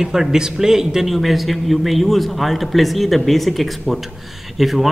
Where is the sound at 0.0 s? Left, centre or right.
Centre.